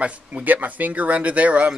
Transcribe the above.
We get my finger under there. I'm